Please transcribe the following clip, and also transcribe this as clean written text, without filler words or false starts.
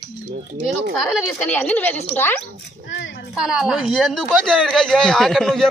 నేను ఒకసారి తీసుకుని అన్ని నువ్వే తీసుకుంటా. నువ్వు ఎందుకో అక్కడ నువ్వు.